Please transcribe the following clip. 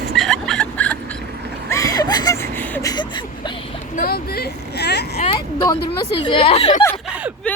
Ne oldu? Dondurma sözü.